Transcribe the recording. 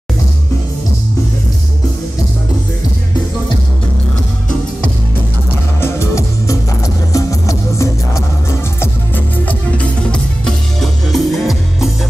Yo te diré.